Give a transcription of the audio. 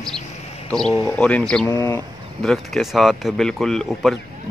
तो और इनके मुंह दरख्त के साथ बिल्कुल ऊपर।